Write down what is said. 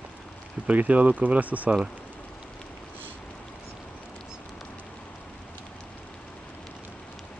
Se pregătit Radu că vrea să sară.